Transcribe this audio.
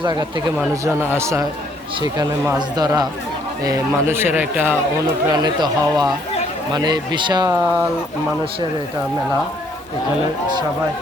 জায়গা থেকে মানুষজন আসা, সেখানে মাছ ধরা, মানুষের একটা অনুপ্রাণিত হওয়া, মানে বিশাল মানুষের এটা মেলা। এখানে সবাই।